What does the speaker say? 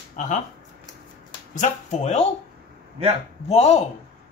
Uh-huh. Was that foil? Yeah. Whoa.